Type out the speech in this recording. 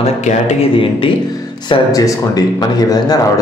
మన కేటగిరీ ఏంటి సెలెక్ట్ చేసుకోండి. మనకి ఈ విధంగా రావడం.